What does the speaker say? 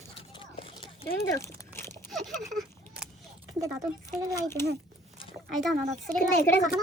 좀 힘들었어. 근데 나도 스릴라이즈는 알잖아. 나도 스릴라이즈. 근데 그래서.